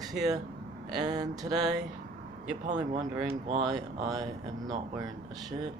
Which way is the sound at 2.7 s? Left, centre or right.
Right.